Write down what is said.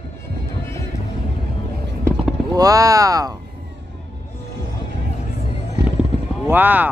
Wow. Wow.